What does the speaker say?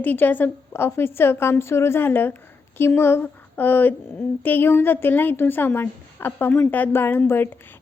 तिच्या ऑफिसचं काम सुरू झालं की मग ते घेऊन जातील ना इथून सामान. आप्पा म्हणतात, बाळंभट.